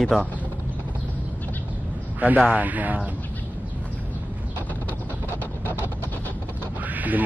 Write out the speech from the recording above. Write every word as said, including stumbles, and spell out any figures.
Dito. Dandahan. Yan. Hindi mo.